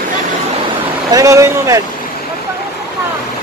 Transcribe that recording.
Ano gagawin mo, Mel? Magpausok na.